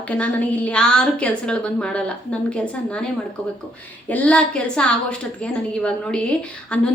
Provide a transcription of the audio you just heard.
ಓಕೆನಾ? ನನಗೆ ಇಲ್ಲಿ ಯಾರು ಕೆಲಸಗಳು ಬಂದು ಮಾಡಲ್ಲ, ನನ್ನ ಕೆಲಸ ನಾನೇ ಮಾಡ್ಕೋಬೇಕು. ಎಲ್ಲ ಕೆಲಸ ಆಗೋಷ್ಟೊತ್ತಿಗೆ ನನಗೆ ಇವಾಗ ನೋಡಿ 11.